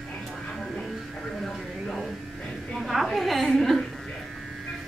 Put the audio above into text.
What happened?